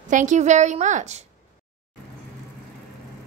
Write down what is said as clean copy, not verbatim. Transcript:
Thank you very much.